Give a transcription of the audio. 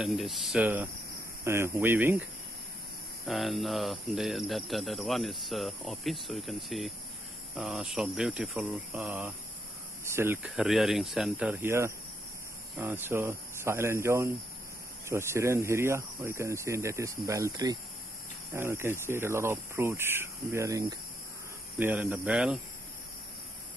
In this weaving, and that one is office. So you can see so beautiful silk rearing center here. So silent zone, so serene area. We can see that is bell tree, and we can see a lot of fruits bearing there in the bell.